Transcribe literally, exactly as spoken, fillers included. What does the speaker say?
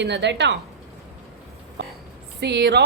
കേട്ടോ. സീറോ.